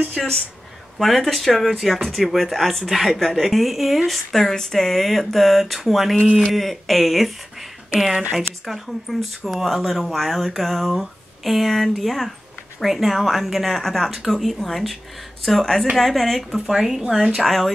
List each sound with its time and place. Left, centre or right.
0.2 s speech: centre
7.9 s speech: centre
8.4 s speech: centre
17.4 s speech: centre